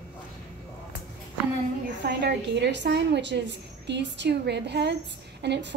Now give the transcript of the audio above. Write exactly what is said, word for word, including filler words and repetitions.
And then we find our gaiter sign, which is these two rib heads, and it